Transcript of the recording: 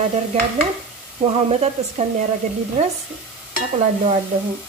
እናደርጋለን። ውሃው መጠጥ እስከሚያደርግልኝ ድረስ አቁላለዋለሁ።